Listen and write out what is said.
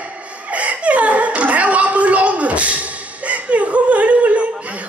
แพ้วางมือลง อย่าเข้ามานะบุญเล็ก